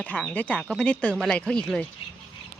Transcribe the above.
ถางจ๊ะจ๋าก็ไม่ได้เติมอะไรเขาอีกเลย